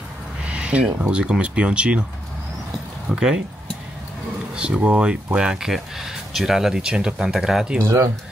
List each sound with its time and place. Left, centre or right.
0.5 s a sound: centre
1.0 s speech: centre
3.1 s speech: centre
4.6 s speech: centre